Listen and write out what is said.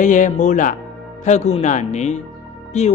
ရဲမိုးလ ဖက္ခုနနှင့် ပြည့်